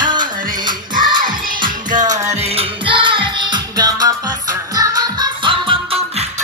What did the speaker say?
रे गा रे।